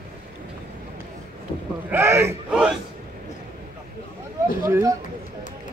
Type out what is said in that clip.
GG.